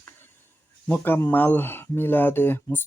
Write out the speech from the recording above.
মোকাম্মাল মিলাদে।